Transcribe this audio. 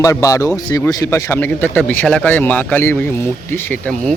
Number 12 শ্রীগুরু শিল্পার সামনে কিন্তু একটা বিশাল আকারে মা কালীর মূর্তি, সেটা মুখ।